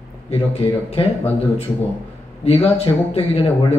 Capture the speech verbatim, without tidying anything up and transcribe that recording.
이렇게 이렇게 만들어주고, 네가 제곱되기 전에 원래.